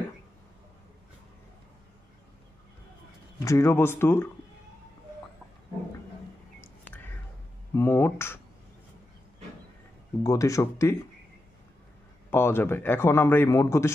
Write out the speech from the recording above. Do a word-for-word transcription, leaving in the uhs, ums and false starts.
দৃঢ় বস্তুর মোট গতিশক্তি পাওয়া যাবে। এখন আমরা এই মোট গতি